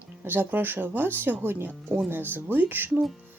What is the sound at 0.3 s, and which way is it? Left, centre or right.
Speech, right.